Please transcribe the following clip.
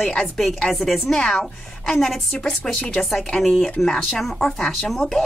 As big as it is now, and then it's super squishy just like any Mash'em or Fashem will be.